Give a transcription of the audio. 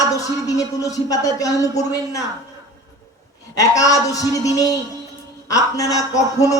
একাদশীর দিনে তুলসী পাতা চয়ন করবেন না। একাদশীর দিনে আপনারা কখনো।